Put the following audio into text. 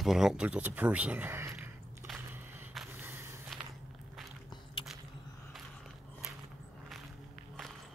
But I don't think that's a person.